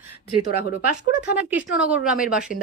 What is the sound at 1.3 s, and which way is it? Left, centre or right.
Speech, centre.